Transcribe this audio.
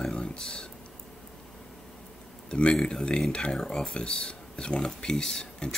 Silence. The mood of the entire office is one of peace and